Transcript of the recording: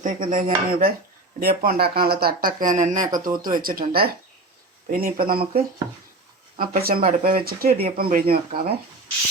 ഞാനിവിടെ ഇടിയപ്പം ഉണ്ടാക്കാനുള്ള തട്ടൊക്കെ ഞാൻ എണ്ണയൊക്കെ തൂത്ത് വെച്ചിട്ടുണ്ട്. പിന്നെ ഇപ്പം നമുക്ക് അപ്പച്ചമ്പ് അടുപ്പേ വെച്ചിട്ട് ഇടിയപ്പം പിഴിഞ്ഞ് വെക്കാവേ.